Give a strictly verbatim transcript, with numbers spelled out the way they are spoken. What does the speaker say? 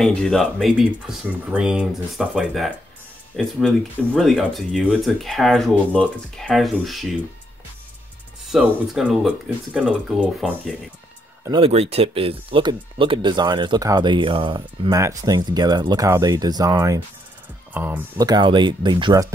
Change it up. Maybe put some greens and stuff like that. It's really, really up to you. It's a casual look. It's a casual shoe. So it's gonna look, it's gonna look a little funky. Another great tip is look at look at designers. Look how they uh, match things together. Look how they design. Um, look how they, they dress.